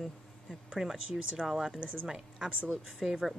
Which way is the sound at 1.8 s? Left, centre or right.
Right.